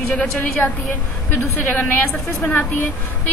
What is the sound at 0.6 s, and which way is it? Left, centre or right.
A woman's voice, left.